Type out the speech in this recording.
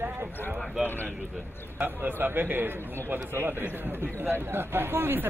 Doamne ajută! Ăsta pe nu poate să latre. Cum vi se